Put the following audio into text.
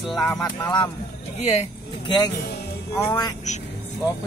Selamat malam. Iki ya. Geng. Oek. Kopi.